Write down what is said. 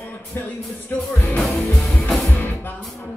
Tell you a story about.